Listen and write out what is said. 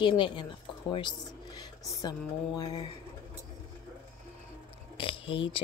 And of course, some more KJ.